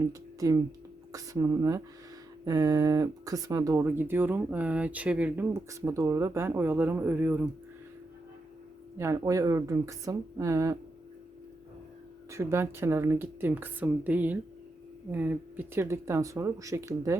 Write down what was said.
Gittiğim kısmını bu kısma doğru gidiyorum. Çevirdim. Bu kısma doğru da ben oyalarımı örüyorum. Yani oya ördüğüm kısım tülbent kenarına gittiğim kısım değil. Bitirdikten sonra bu şekilde.